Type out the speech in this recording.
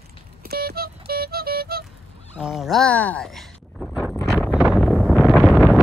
All right.